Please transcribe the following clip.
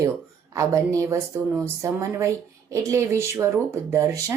આ બંને વસ્તુનો સમન્વય એટલે વિશ્વરૂપ દર્શન.